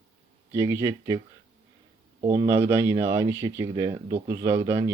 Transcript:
gelecektir. Onlardan yine aynı şekilde 9'lardan.